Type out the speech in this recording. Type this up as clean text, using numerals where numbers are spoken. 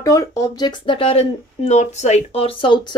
All objects that are in north side or south side.